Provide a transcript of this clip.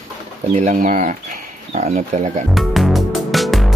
Kanilang ano talaga.